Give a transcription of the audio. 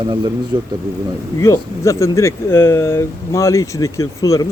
Kanallarımız yok tabii buna. Yok. Zaten direkt mahalle içindeki sularımız.